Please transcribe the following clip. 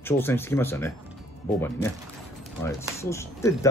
挑戦してきましたね、ボバにね。はい、そして